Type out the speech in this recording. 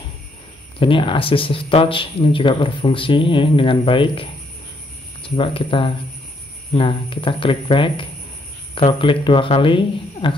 Jadi assistive touch ini juga berfungsi ya, dengan baik. Coba kita klik back. Kalau klik dua kali.